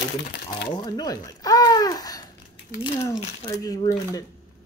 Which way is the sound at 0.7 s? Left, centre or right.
Centre.